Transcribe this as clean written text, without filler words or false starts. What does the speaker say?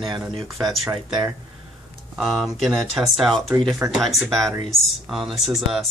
NanoNuc FETs right there. I'm gonna test out three different types of batteries. This is a